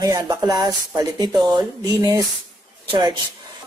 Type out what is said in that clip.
Ayan, baklas, palit nito, linis, charge.